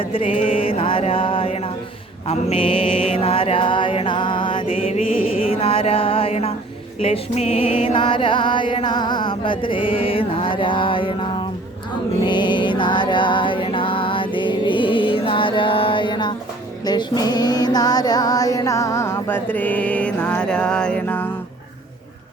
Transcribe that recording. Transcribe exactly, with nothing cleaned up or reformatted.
ഭദ്രേ നാരായണ. അമ്മേ നാരായണ, ദേവി നാരായണ, ലക്ഷ്മി നാരായണ, ഭദ്രേ നാരായണ. അമ്മേ നാരായണ, ദേവി നാരായണ, ലക്ഷ്മി നാരായണ, ഭദ്രേ നാരായണ.